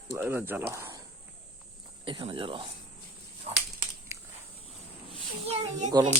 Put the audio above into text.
এবার জ্বালো, এখানে জ্বালো। গরম।